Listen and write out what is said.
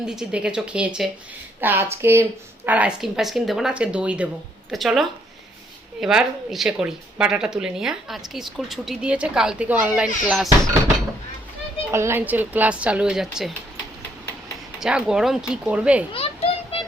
দিচ্ছি, দেখেছো খেয়েছে। তা আজকে আর আইসক্রিম ফাইসক্রিম দেবো না, আজকে দই দেবো। তো চলো এবার ইসে করি, বাটাটা তুলে নিই। হ্যাঁ, আজকে স্কুল ছুটি দিয়েছে, কাল থেকে অনলাইন ক্লাস চালু হয়ে যাচ্ছে। যা গরম, কি করবে।